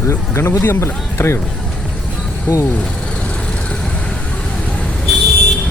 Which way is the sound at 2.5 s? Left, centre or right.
Left.